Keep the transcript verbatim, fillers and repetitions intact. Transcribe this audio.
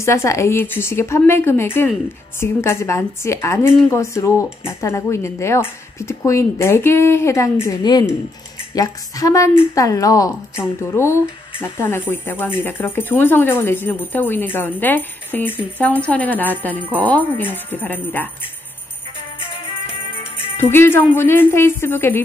일사사에이의 주식의 판매 금액은 지금까지 많지 않은 것으로 나타나고 있는데요. 비트코인 네 개에 해당되는 약 사만 달러 정도로 나타나고 있다고 합니다. 그렇게 좋은 성적을 내지는 못하고 있는 가운데 승인 신청 철회가 나왔다는 거 확인하시길 바랍니다. 독일 정부는 페이스북의